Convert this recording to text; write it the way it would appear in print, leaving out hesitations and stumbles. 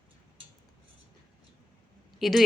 ಇದು.